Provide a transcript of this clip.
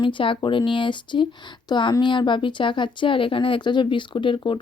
আমি চা করে নিয়ে এসেছি, তো আমি আর বাপি চা খাচ্ছি। আর এখানে দেখতে পাচ্ছ বিস্কুটের কোট।